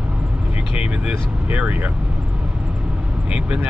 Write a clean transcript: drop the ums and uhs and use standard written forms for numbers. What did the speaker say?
If you came in this area, ain't been